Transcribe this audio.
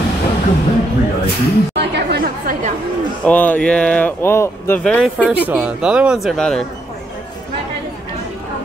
Welcome back, VIP. Like I went upside down. Well, yeah. Well, the very first one. The other ones are better. My head is